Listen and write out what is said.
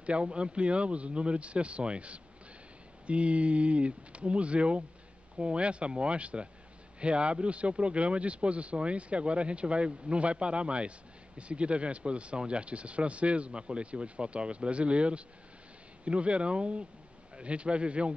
Até ampliamos o número de sessões. E o museu, com essa mostra, reabre o seu programa de exposições, que agora a gente não vai parar mais. Em seguida vem uma exposição de artistas franceses, uma coletiva de fotógrafos brasileiros. E no verão a gente vai viver um